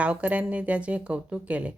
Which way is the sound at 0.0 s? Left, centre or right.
Centre.